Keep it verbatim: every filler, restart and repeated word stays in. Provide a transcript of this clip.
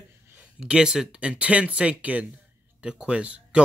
Guess it in ten seconds. The quiz. Go.